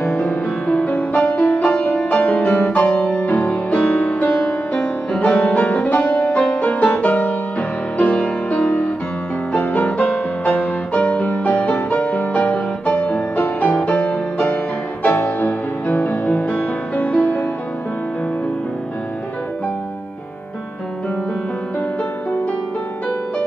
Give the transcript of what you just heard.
(no speech)